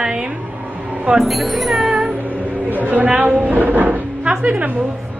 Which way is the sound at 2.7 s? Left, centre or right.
Right.